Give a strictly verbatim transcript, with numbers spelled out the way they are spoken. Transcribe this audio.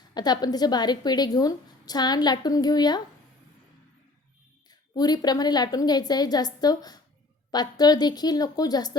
आता आपण त्याचे बारीक पेढे घेऊन छान लाटून घेऊया. पुरीप्रमाणे लाटून घ्यायचं आहे, जास्त पातळ देखील नको, जास्त.